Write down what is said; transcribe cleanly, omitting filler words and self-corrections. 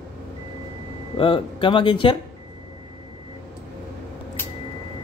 Come again, sir?